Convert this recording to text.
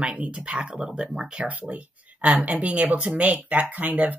Might need to pack a little bit more carefully. And being able to make that kind of